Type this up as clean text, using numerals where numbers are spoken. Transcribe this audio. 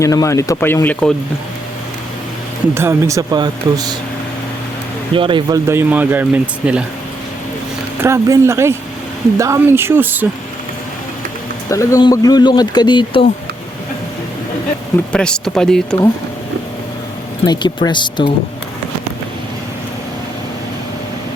Nyo naman, ito pa yung likod. Ang daming sapatos. Yung arrival daw yung mga garments nila. Grabe, ang laki. Ang daming shoes. Talagang maglulungad ka dito. May Presto pa dito, oh. Nike Presto.